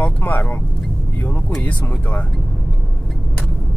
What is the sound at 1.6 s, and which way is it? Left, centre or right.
Speech, left.